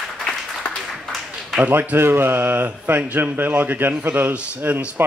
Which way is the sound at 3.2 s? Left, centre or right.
Right.